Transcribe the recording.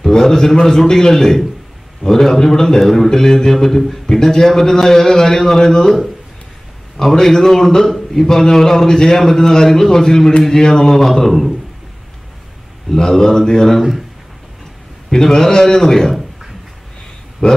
ഇപ്പൊ വേറെ സിനിമയുടെ ഷൂട്ടിങ്ങിലല്ലേ അവർ വിടണ്ടേ, അവർ വീട്ടിൽ എന്ത് ചെയ്യാൻ പറ്റും? പിന്നെ ചെയ്യാൻ പറ്റുന്ന ഏക കാര്യം എന്ന് പറയുന്നത് അവിടെ ഇരുന്നു കൊണ്ട് ഈ പറഞ്ഞ പോലെ അവർക്ക് ചെയ്യാൻ പറ്റുന്ന കാര്യങ്ങൾ സോഷ്യൽ മീഡിയയിൽ ചെയ്യാന്നുള്ളത് മാത്രമേ ഉള്ളൂ. അല്ലാതെ വേറെ എന്ത് ചെയ്യാനാണ്? പിന്നെ വേറെ കാര്യം എന്നറിയാം. വേറെ.